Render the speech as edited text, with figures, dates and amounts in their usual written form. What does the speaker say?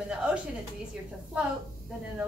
In the ocean, it's easier to float than in a